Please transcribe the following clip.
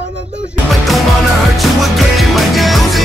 But don't wanna hurt you again. Might be losing.